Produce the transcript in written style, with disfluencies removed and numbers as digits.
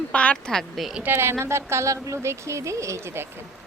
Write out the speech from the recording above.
পার থাকবে। এটার অ্যানাদার কালারগুলো দেখিয়ে দিই, এই যে দেখেন।